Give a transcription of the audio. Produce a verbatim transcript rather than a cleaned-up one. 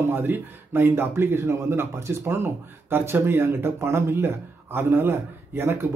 மாதிரி நான் இந்த அப்ளிகேஷனை வந்து நான் பர்ச்சேஸ் பண்ணணும். தற்சமயம் என்கிட்ட பணம் இல்லை, அதனால் எனக்கு.